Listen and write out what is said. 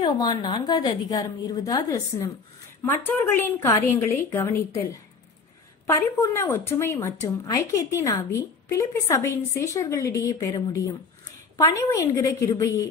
யோவான் 4வது அதிகாரம் 20வது வசனம். மற்றவர்களின் காரியங்களை கவனித்தல். பரிபூர்ண ஒற்றுமை மற்றும் ஐக்கியத்தின் ஆவி பிலிப்பி சபையின் சீஷர்களிடையே பெற முடியும். பணிவு என்கிற கிருபையை